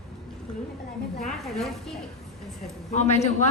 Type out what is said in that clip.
ไม่เป็นไรไม่เป็นไร นะใส่เลย อ๋อหมายถึงว่า